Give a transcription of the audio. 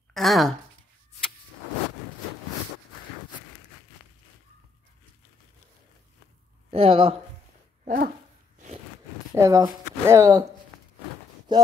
Ah. There we go. Yeah. There we go. There we go.